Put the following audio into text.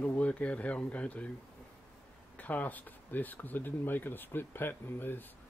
To work out how I'm going to cast this, because I didn't make it a split pattern. There's